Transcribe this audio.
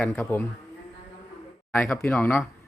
กันครับผม ไปครับพี่น้องเนาะ